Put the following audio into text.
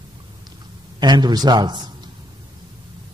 End results.